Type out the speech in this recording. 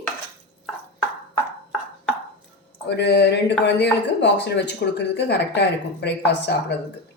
ஒரு 2 குழந்தைகளுக்கு பாக்ஸில் வச்சு கொடுக்குறதுக்கு கரெக்டாக இருக்கும் பிரேக்ஃபாஸ்ட் சாப்பிட்றதுக்கு.